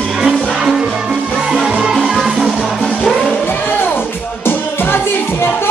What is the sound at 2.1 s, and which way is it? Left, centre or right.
Music, centre.